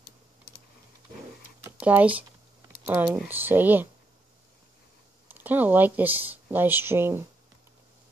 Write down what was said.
Guys, so yeah. Kind of like this live stream.